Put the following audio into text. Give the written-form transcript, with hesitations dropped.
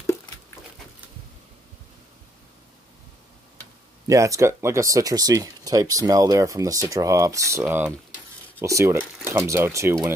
Yeah, it's got like a citrusy type smell there from the Citra hops. We'll see what it comes out to when